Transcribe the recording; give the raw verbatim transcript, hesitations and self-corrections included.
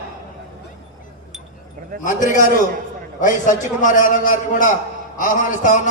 మంత్రి గారు why Satyakumar Yadav గారిని కూడా ఆహ్వానిస్తా ఉన్నాం.